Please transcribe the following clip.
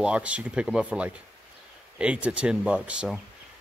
Blocks. You can pick them up for like 8 to 10 bucks. So.